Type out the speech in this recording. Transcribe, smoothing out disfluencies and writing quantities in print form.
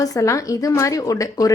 எல்லாம் இது மாதிரி ஒரு